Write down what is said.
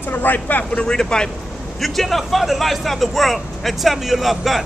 To the right path when you read the Bible. You cannot follow the lifestyle of the world and tell me you love God.